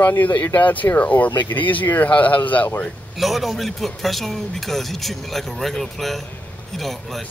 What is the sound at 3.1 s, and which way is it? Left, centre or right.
Speech, centre.